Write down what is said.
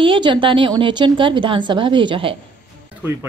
लिए जनता ने उन्हें चुनकर विधानसभा भेजा है।